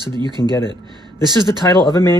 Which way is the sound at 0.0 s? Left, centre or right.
Centre.